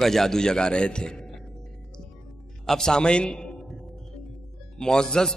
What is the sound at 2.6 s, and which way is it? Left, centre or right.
Speech, centre.